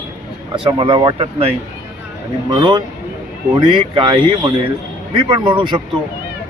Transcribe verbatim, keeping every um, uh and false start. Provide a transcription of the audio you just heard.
असं मला वाटत नाही. आणि म्हणून कोणी काही म्हणेल, मी पण म्हणू शकतो.